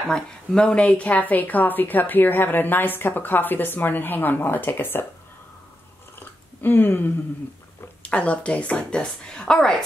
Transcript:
My Monet Cafe coffee cup here, having a nice cup of coffee this morning. Hang on while I take a sip. I love days like this. All right,